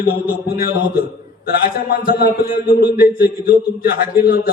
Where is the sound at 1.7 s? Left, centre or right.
Left.